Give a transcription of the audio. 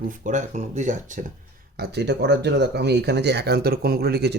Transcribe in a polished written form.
Proof করা এখন অবধি যাচ্ছে না। আচ্ছা, এটা করার জন্য দেখো আমি এখানে যে একান্তর কোণগুলো লিখেছি।